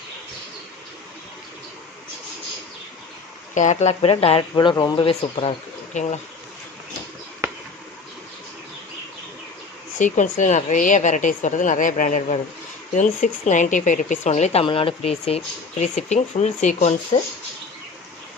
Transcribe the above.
Catalogue விட direct விட ரொம்பவே சூப்பராக இருக்குது. ஓகேங்களா? சீக்வன்ஸில் நிறைய வெரைட்டிஸ் வருது, நிறைய பிராண்டட் வருது. இது வந்து 695 rupees only. Tamil Nadu free shipping, full sequence.